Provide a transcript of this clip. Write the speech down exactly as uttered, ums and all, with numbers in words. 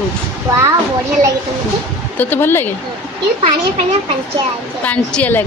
Wow, ବଢିଆ ଲାଗେ ତ ମତେ। ତୋତେ ଭଲ ଲାଗେ? କିନ୍ତୁ ପାଣିଆ ପାଣିଆ ପାଞ୍ଚିଆ। ପାଞ୍ଚିଆ ଲାଗେ।